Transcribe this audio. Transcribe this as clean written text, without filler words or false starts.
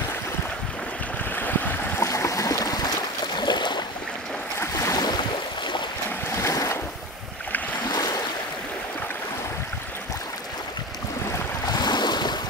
(no speech)